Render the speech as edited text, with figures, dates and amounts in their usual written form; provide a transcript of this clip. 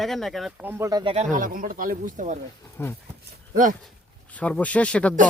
দেখেন না কেন কম্বলটা দেখেন, কালো কম্বলটা, তাহলে বুঝতে পারবে। সর্বশেষ এটা।